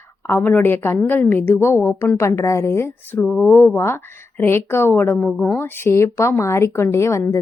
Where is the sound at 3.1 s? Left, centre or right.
Left.